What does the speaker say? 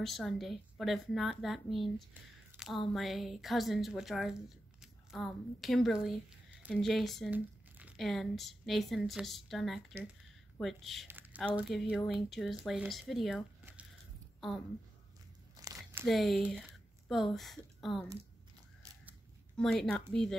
Sunday, but if not, that means my cousins, which are Kimberly and Jason and Nathan's a stunt actor, which I will give you a link to his latest video. They both might not be there.